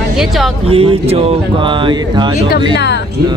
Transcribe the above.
ये चौक, ये चौक, हाँ, ये था ये गमला।